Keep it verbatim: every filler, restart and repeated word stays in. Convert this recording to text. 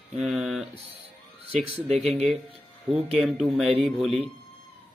Six देखेंगे, Who came to marry Bholi?